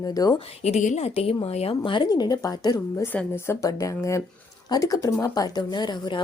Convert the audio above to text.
இது எல்லாத்தையும் மாயா மறைஞ்சு நின்று பார்த்து ரொம்ப சந்தோஷப்படுறாங்க. அதுக்கப்புறமா பார்த்தோம்னா ரகுராம்.